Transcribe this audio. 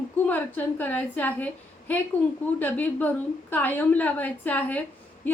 कुंकुमार्चन करायचे आहे. हे कुंकू डबीत भरून कायम लावायचे आहे.